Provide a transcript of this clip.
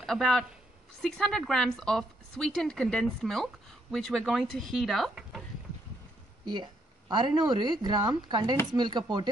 About 600 grams of sweetened condensed milk, which we're going to heat up. 600 gram condense மில்கை போட்டு.